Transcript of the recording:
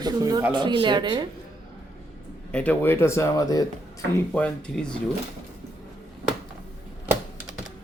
সুন্দর খুবই ভালো থ্রি set। লেয়ারের। এটা ওয়েট আছে আমাদের 3.30।